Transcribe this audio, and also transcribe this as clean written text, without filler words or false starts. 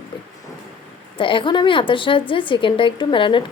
তা এখন আমি হাতের সাহায্যে চিকেনটা একটু ম্যারিনেট।